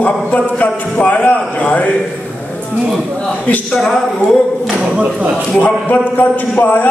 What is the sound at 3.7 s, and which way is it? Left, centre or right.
Speech, centre.